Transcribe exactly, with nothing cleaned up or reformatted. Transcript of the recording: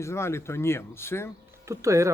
Organizowali to Niemcy. Tutto era.